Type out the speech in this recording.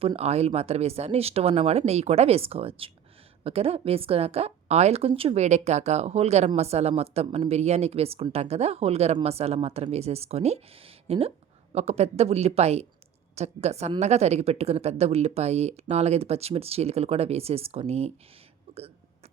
Oil మాత్రం వేసాను. ఇష్టం ఉన్నవాళ్ళు నెయ్యి కూడా వేసుకోవచ్చు. ఓకేనా? వేసుకున్నాక ఆయిల్ కొంచెం వేడెక్కాక హోల్ గరం మసాలా మొత్తం మనం బిర్యానీకి వేసుకుంటాం కదా, హోల్ గరం మసాలా మాత్రం వేసేసుకొని నేను ఒక పెద్ద ఉల్లిపాయ చక్కగా సన్నగా తరిగి పెట్టుకున్న పెద్ద ఉల్లిపాయ, 4-5 పచ్చిమిర్చి చీలికలు కూడా వేసేసుకొని.